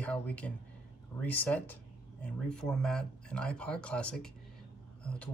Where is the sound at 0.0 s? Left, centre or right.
Centre.